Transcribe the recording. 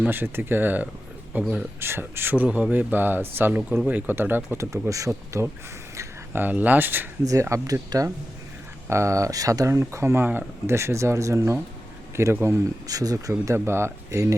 মাসের থেকে শুরু হবে বা চালু করব, এই কথাটা কতটুকু সত্য? লাস্ট যে আপডেটটা, সাধারণ ক্ষমা দেশে যাওয়ার জন্য কীরকম সুযোগ সুবিধা বা এই নিয়ে।